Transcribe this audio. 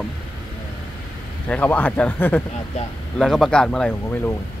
ใช้คำว่าอาจจะ อาจจะ แล้วก็ประกาศเมื่อไหร่ผมก็ไม่รู้ไง